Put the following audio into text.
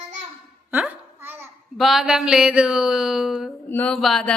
ఆ? బాదం లేదు, నో బాదం.